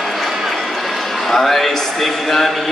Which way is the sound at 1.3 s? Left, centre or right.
Centre.